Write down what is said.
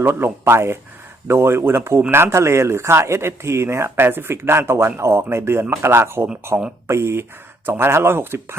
ลดลงไป โดยอุณหภูมิน้ำทะเลหรือค่า SST นะฮะแปซิฟิกด้านตะวันออกในเดือนมกราคมของปี 2565